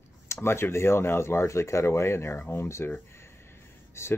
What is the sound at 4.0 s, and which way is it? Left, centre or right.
Speech, left.